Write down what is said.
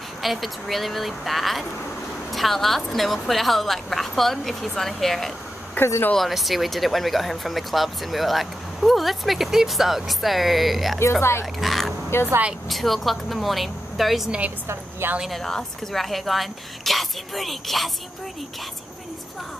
And if it's really, really bad, tell us, and then we'll put our like rap on if you want to hear it. Because in all honesty, we did it when we got home from the clubs and we were like, ooh, let's make a theme song. So yeah, it was like 2 o'clock in the morning. Those neighbours started yelling at us because we're out here going, Cassie and Brittany, Cassie and Brittany, Cassie and Brittany's vlog.